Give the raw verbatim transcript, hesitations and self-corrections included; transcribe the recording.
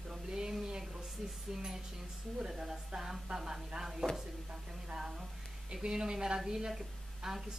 Problemi e grossissime censure dalla stampa, ma a Milano, io l'ho seguita anche a Milano, e quindi non mi meraviglia che anche